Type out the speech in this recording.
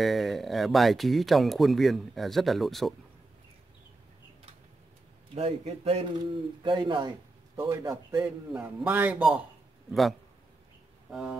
Bài trí trong khuôn viên rất là lộn xộn. Đây, cái tên cây này tôi đặt tên là Mai Bò. Vâng.